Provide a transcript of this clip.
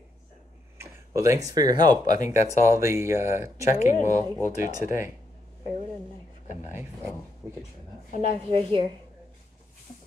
Well, thanks for your help. I think that's all the checking we'll do today. Where would a knife go? A knife? Oh, we could try that. A knife is right here.